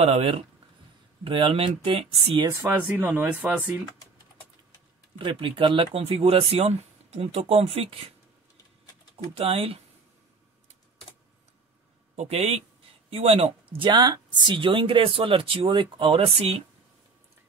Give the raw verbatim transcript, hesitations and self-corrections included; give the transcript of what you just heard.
Para ver realmente si es fácil o no es fácil replicar la configuración punto config qtile. Ok, y bueno, ya si yo ingreso al archivo de, ahora sí.